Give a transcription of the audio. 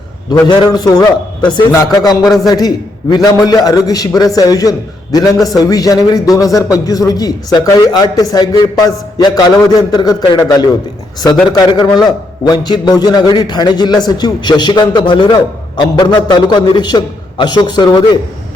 ध्वजारोहण सोहळा तसेच नाका कामगारांसाठी विनामूल्य आरोग्य शिबिराचे आयोजन दिनांक 26 जानेवारी 2025 रोजी सकाळी 8 ते सायंकाळी 5 या कालावधी अंतर्गत करण्यात आले होते. सदर कार्यक्रमाला वंचित बहुजन आघाडी ठाणे जिल्हा सचिव शशिकांत भालेराव, अंबरनाथ तालुका निरीक्षक अशोक सरवदे.